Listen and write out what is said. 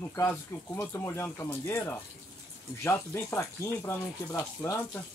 No caso, como eu estou molhando com a mangueira, ó, o jato bem fraquinho para não quebrar as plantas.